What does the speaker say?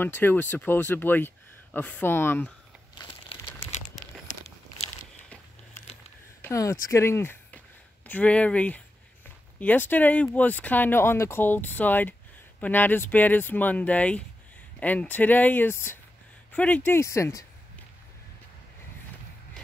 Two is supposedly a farm. Oh, it's getting dreary. Yesterday was kind of on the cold side, but not as bad as Monday. And today is pretty decent.